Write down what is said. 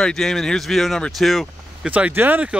All right, Damon, here's video number 2. It's identical.